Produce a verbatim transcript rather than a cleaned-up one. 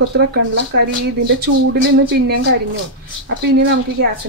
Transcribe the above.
പുറത്ത് വെക്കണില്ല, കാര്യം ഇതിന്റെ ചൂടിൽ നിന്ന് പിന്നെയും കരിഞ്ഞു. അപ്പോൾ ഇനി നമുക്ക് ഗ്യാസിന്റെ